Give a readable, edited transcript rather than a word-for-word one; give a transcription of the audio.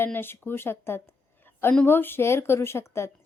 शिकवू शकतात, अनुभव शेअर करू शकतात.